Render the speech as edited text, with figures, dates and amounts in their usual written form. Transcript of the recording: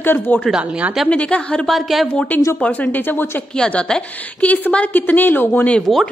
कर वोट डालने आते हैं। आपने देखा है हर बार क्या है, वोटिंग जो परसेंटेज है वो चेक किया जाता है कि इस बार कितने लोगों ने वोट